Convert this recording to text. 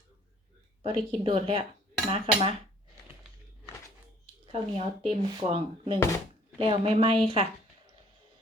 บ่ได้กินโดนแล้ว มาค่ะมา ข้าวเหนียวเต็มกล่องหนึ่งแล้วใหม่ๆค่ะ